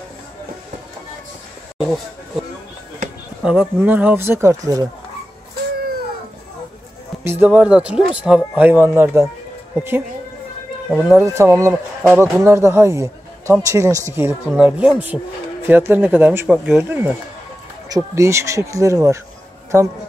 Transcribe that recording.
Elif. Ha bak, bunlar hafıza kartları. Bizde vardı, hatırlıyor musun hayvanlardan? Bakayım. Ha, bunlar da tamamlama. Ha bak, bunlar daha iyi. Tam challenge'lik Elif bunlar, biliyor musun? Fiyatları ne kadarmış bak, gördün mü? Çok değişik şekilleri var. Tam.